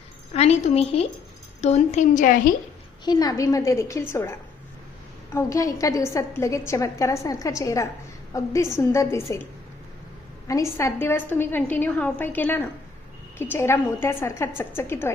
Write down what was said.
आणि तुम्ही हे 2 थेंब जे आहे हे नाभीमध्ये देखील सोडा. अवघ्या एका दिवसात लगेच चमत्कारासारखा चेहरा अगदी सुंदर दिसेल. आणि 7 दिवस तुम्ही कंटिन्यू हा उपाय केला ना की चेहरा मोत्यासारखा चकचकीत वाटेल.